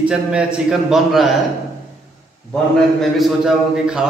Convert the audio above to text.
Kitchen में chicken बन रहा है, तो मैं भी सोचा हूँ कि खड़ा।